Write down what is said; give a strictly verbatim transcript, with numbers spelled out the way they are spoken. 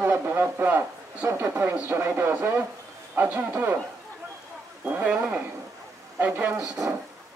Behalf পৰা চবকে thanks জনাই দিয়া আছে। আজি এইটো rally against.